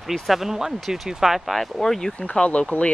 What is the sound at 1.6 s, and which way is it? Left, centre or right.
Speech, centre.